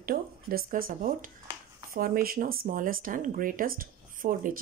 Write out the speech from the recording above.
To discuss about formation of smallest and greatest 4 digits.